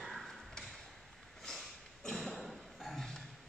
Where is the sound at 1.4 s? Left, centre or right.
Centre.